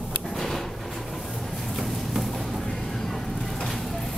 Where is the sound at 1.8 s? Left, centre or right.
Centre.